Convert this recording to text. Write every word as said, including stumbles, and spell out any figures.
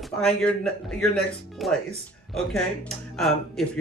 Find your, your next place, okay? Um, if you're